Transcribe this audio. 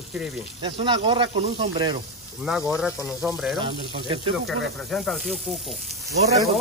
Escribe. Es una gorra con un sombrero. Una gorra con un sombrero. Ándale, porque es lo que representa al tío Cuco. Gorra.